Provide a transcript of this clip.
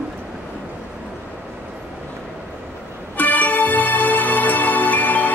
(no speech)